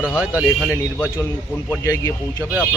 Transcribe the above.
হয় তাহলে এখানে নির্বাচন কোন পর্যায়ে গিয়ে পৌঁছাবে? আপনার?